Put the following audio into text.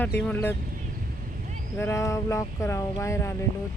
म्हटलं जरा व्लॉग करावं, बाहेर आलेलो.